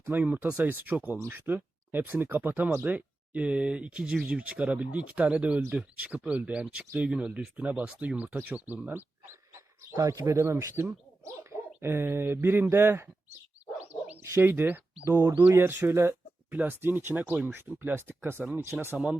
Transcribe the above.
Yumurta sayısı çok olmuştu. Hepsini kapatamadı. İki civciv çıkarabildi. İki tane de öldü. Çıkıp öldü. Yani çıktığı gün öldü. Üstüne bastı yumurta çokluğundan. Takip edememiştim. Birinde şeydi. Doğurduğu yer şöyle plastiğin içine koymuştum. Plastik kasanın içine saman.